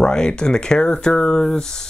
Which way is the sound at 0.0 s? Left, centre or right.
Centre.